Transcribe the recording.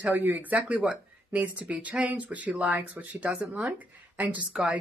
Tell you exactly what needs to be changed, what she likes, what she doesn't like, and just guide